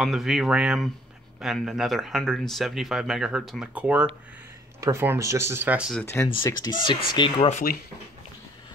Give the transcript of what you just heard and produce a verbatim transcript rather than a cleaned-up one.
On the V RAM and another hundred seventy-five megahertz on the core. Performs just as fast as a ten sixty-six gig roughly.